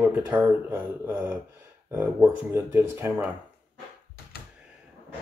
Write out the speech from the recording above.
Guitar work from Dennis Cameron.